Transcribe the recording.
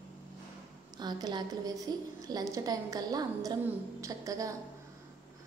ఆకలి ఆకలి వేసి లంచ్ టైం కల్లా అందరం చక్కగా.